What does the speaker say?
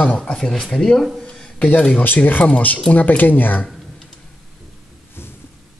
Hacia el exterior, que ya digo, si dejamos una pequeña